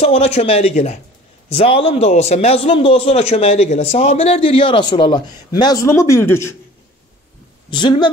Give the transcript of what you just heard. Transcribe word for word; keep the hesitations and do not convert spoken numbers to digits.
Ona köməklik elə. Zalım da olsa, məzlum da olsa ona köməklik elə. Sahabələr deyir, ya Rasulallah, məzlumu bildik. Zülmə.